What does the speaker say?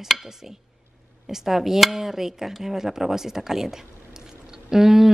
Parece que sí. Está bien rica. Déjame ver la pruebo si está caliente.